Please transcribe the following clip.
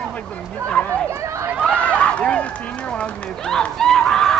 Like he's the man. He was a senior when I was in 8th grade.